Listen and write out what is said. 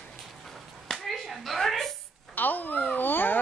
Oh.